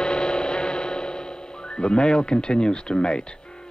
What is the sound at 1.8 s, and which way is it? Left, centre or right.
Speech, left.